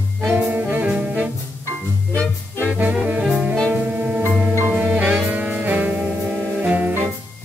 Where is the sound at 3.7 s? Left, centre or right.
Right.